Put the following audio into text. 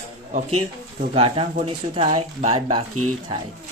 Okay, તો ઘાતાંકોની શું થાય? બાદબાકી થાય.